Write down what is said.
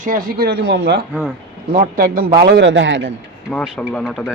86 করে দিব আমরা। হ্যাঁ। নটটা একদম ভালো করে দেখায় দেন। মাশাআল্লাহ, নটা।